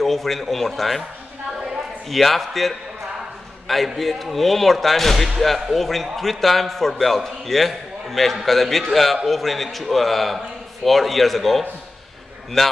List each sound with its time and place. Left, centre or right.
0.0 s a man's voice: centre
2.0 s a man's voice: centre